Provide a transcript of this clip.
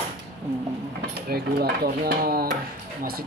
Regulatornya masih.